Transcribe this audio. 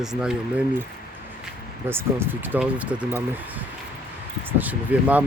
Znajomymi, bezkonfliktowy, wtedy mamy, znaczy mówię mamy,